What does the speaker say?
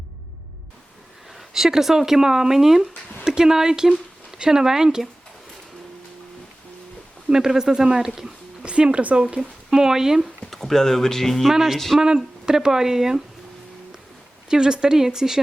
Ще кросовки мамині, такі Nike, ще новенькі. Ми привезли з Америки. Всім кросовки. Мої. Купляли у Вірджинії У мене три парі є. Ті вже старі, ці ще.